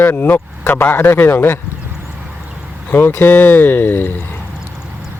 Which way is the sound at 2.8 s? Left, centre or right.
Left.